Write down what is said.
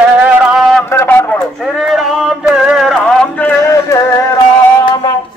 राम, मेरे बात बोलो, श्री राम जय राम जय जय राम।